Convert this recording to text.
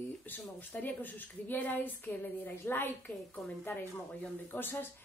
Eso, me gustaría que os suscribierais, que le dierais like, que comentarais mogollón de cosas.